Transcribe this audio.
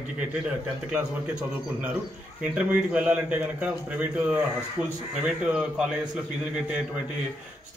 Educated 10th class వరకే చదువుకుంటున్నారు. ఇంటర్మీడియట్కి వెళ్ళాలంటే కనుక private schools, private కాలేజెస్లో ఫీజులు కట్టేటువంటి.